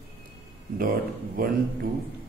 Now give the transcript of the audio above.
dot 1 2.